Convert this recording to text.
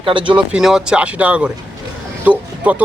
কার্ডের জন্য ফি নেওয়া হচ্ছে 80 টাকা করে। তো প্রথম।